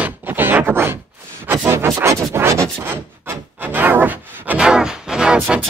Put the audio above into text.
Okay, Jacob. I see this ice behind it, and now it's.